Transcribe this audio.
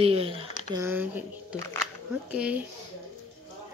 Jangan kayak gitu. Oke.